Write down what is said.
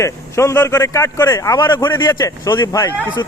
সুন্দর করে কাট করে আবারও ঘুরে দিয়েছে সজীব ভাই কিছু।